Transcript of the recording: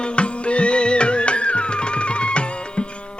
রে।